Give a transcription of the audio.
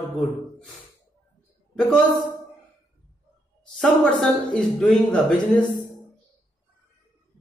Good, because some person is doing the business.